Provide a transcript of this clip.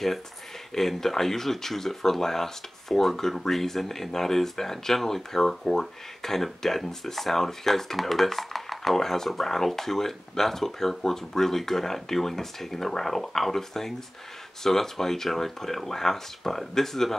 Kits, and I usually choose it for last for a good reason, and that is that generally paracord kind of deadens the sound. If you guys can notice how it has a rattle to it, that's what paracord's really good at doing, is taking the rattle out of things. So that's why I generally put it last, but this is about